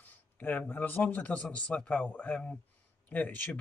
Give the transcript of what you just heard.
And as long as it doesn't slip out, it should